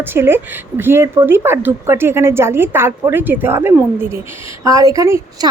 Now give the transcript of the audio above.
ছেলে ঘিয়ের প্রদীপ আর ধূপকাঠি এখানে জ্বালিয়ে তারপরে যেতে হবে মন্দিরে। আর এখানে।